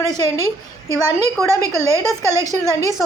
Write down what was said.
కూడా చేయండి. ఇవన్నీ కూడా మీకు లేటెస్ట్ కలెక్షన్స్ అండి. సో.